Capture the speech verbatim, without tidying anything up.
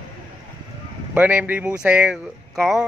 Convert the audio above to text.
Bên em đi mua xe có.